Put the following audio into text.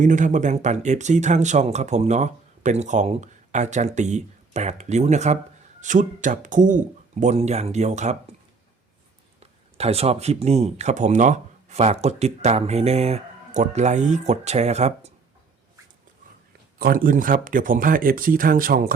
มีแนวทางมาแบ่งปัน FC ทางช่องครับผมเนาะเป็นของอาจารย์ตี8ริ้วนะครับ ชุดจับคู่บนอย่างเดียวครับ ถ้าชอบคลิปนี้ครับผมเนาะฝากกดติดตามให้แน่ กดไลค์กดแชร์ครับ ก่อนอื่นครับเดี๋ยวผมพา FC ทางช่อง